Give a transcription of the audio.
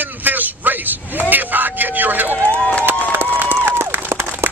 This race if I get your help.